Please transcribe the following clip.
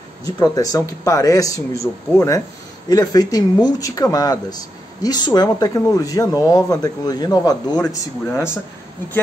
de proteção que parece um isopor, né? Ele é feito em multicamadas. Isso é uma tecnologia nova, uma tecnologia inovadora de segurança, em que